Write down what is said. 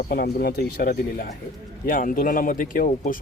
आपण आंदोलनाचा इशारा दिलेला आहे. या आंदोलनामध्ये किंवा उपोषण.